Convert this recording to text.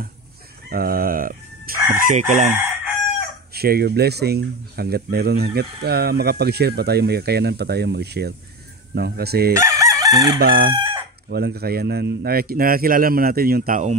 Mag-share ka lang. Share your blessing hanggat meron, hanggat makapag-share pa tayo, may kakayanan pa tayo mag-share, no? Kasi yung iba walang kakayanan. Nakakilala naman natin yung taong